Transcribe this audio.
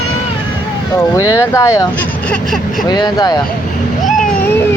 Oh, uwi na lang tayo. Uwi na lang tayo.